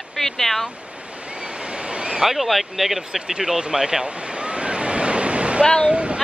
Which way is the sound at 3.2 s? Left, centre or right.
Right.